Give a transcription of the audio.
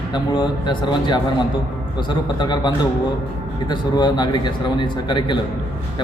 त्यामुळं त्या सर्वांचे आभार मानतो व सर्व पत्रकार बांधव व इतर सर्व नागरिक या सर्वांनी सहकार्य केलं. त्या.